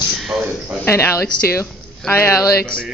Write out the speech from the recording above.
And Alex too. Hi, Alex.